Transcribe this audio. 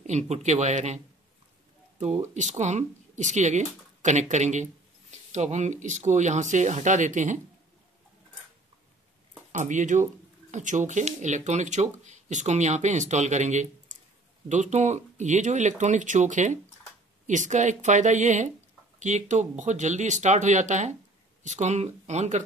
Input के wire हैं। तो इसको हम इसकी जगह कनेक्ट करेंगे। तो अब हम इसको यहाँ से हटा देते हैं। अब ये जो चोक है, इलेक्ट्रॉनिक चोक, इसको हम यहाँ पे इंस्टॉल करेंगे। दोस्तों ये जो इलेक्ट्रॉनिक चोक है इसका एक फ़ायदा ये है कि एक तो बहुत जल्दी स्टार्ट हो जाता है। इसको हम ऑन करते